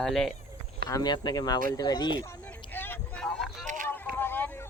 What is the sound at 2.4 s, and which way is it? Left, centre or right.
Vehicle, left.